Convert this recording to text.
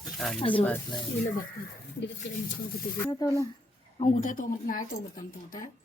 ಅದ್ರ ಇಲ್ಲ ಬರ್ತದೆ. ಗಿಡದ ಕಡೆ ಮುಚ್ಕೊಂಡು ಕೂತಿದ್ವಿ. ಅವ್ನು ಊಟ ತೊಗೊಂಬರ್ತಾನೆ, ನಾಳೆ ತೊಗೊಂಬರ್ತಾನೆ ಊಟ.